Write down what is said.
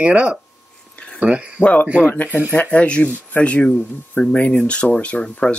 it up. Right? Well, and as you remain in source or in presence.